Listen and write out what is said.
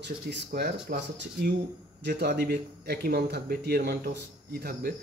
হচ্ছে টি square plus হচ্ছে you, যেহেতু আদি বেগ একই মান থাকবে, টি এর মানটাও ই থাকবে।